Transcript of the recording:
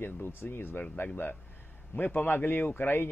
Был цинизм даже тогда. Мы помогли Украине.